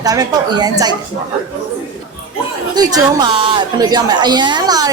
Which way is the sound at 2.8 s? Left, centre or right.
Centre.